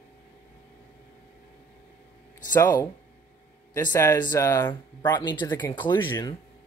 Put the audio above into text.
So, this has brought me to the conclusion.